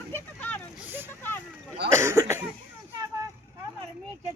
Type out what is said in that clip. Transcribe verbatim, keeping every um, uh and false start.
घेतो का आणून? घेतो का आणून? हा? আমার মেয়েকে।